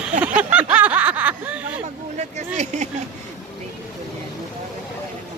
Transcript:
Baka magulat kasi.